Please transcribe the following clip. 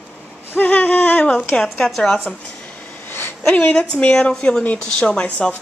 I love cats. Cats are awesome. Anyway, that's me. I don't feel the need to show myself.